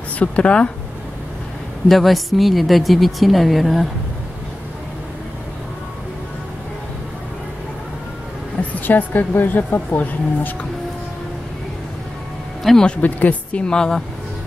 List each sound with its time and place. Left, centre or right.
0.2 s speech: centre
1.9 s a woman's voice: centre
8.8 s speech: left
12.8 s speech: left